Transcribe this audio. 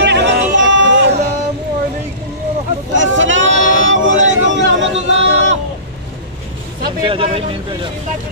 अस्सलामु अलैकुम व रहमतुल्लाह।